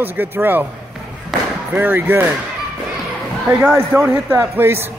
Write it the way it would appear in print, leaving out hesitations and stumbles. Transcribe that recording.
Was a good throw. Very good. Hey guys, don't hit that, please.